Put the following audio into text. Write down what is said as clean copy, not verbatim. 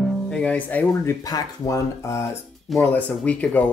Hey guys, I already packed one more or less a week ago.